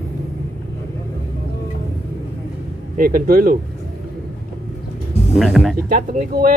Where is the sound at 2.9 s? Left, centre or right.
Right.